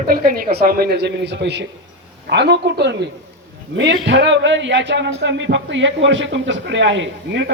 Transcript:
भेटेल का नाही का 6 महिन्या जमिनीचे पैसे आणू कुठून? मी ठरवलं, याच्यानंतर मी फक्त एक वर्ष तुमच्याकडे आहे. नीट.